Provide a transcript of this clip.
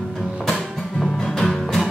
(no speech)